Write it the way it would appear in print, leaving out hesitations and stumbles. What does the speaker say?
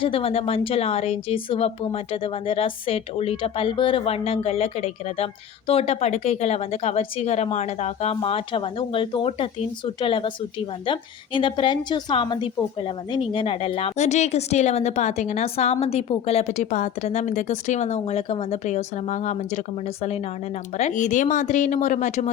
இது வந்து மஞ்சள், ஆரஞ்சு, சிவப்பு, மற்றது வந்து ரஸ்ஸெட் உள்ளிட்ட பல்வேறு வண்ணங்களில் கிடைக்கிறது. தோட்ட படுக்கைகளை வந்து கவர்ச்சிகரமானதாக மாற்ற வந்து உங்கள் தோட்டத்தின் சுற்றளவை சுற்றி வந்து இந்த பிரெஞ்சு சாமந்தி பூக்களை வந்து நீங்கள் நடலாம். இன்றைய கிறிஸ்டியில் வந்து பார்த்தீங்கன்னா சாமந்தி பூக்களை பற்றி பார்த்துருந்தோம். இந்த கிறிஸ்டி வந்து உங்களுக்கு வந்து பிரயோசனமாக அமைஞ்சிருக்கும்னு சொல்லி நானும் நம்புகிறேன். இதே மாதிரி இன்னும் ஒரு மற்றும்.